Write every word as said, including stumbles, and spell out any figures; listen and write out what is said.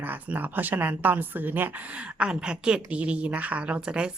รัสเนาะเพราะฉะนั้นตอนซื้อเนี่ยอ่านแพ็กเกจดีๆนะคะ เราจะได้